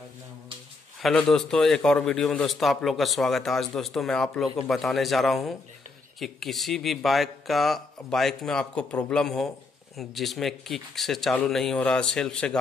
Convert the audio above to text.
Hello दोस्तों, एक और वीडियो में दोस्तों आप लोग का स्वागत है। आज दोस्तों मैं आप लोगों को बताने जा रहा हूं कि किसी भी बाइक में आपको प्रॉब्लम हो जिसमें किक से चालू नहीं हो रहा, सेल्फ से।